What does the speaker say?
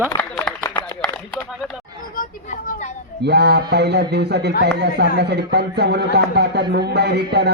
या पहिल्याच दिवसातील पहिल्या सामन्यासाठी पंच म्हणून काम पाहतात मुंबई रिटर्न.